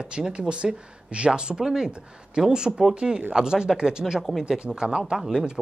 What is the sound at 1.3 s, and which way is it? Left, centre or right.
Speech, right.